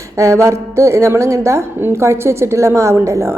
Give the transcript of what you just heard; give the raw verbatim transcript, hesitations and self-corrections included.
വറുത്ത് നമ്മളിങ്ങനത്തെ കുഴച്ച് വെച്ചിട്ടുള്ള മാവുണ്ടല്ലോ.